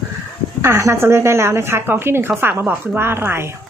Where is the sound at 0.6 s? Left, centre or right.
Right.